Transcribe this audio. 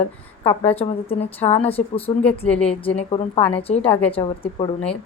कापडाच्या मदतीने छान असे पुसून घेतलेले आहेत, जेणेकरून पाण्याचेही डाग याच्यावरती पडू नयेत.